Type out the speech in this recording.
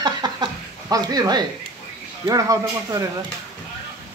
फस्ने भाइ, एउटा खाउ त कस्तो रहेछ।